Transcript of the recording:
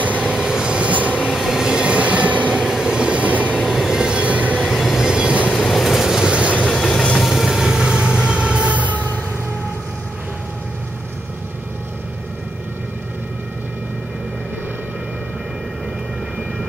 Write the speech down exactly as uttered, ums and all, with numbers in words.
(no speech)